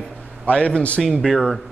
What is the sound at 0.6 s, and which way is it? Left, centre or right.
Speech, left.